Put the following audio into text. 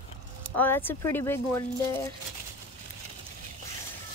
Oh, that's a pretty big one there.